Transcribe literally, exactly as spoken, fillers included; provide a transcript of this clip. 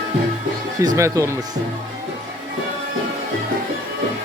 Hizmet olmuş.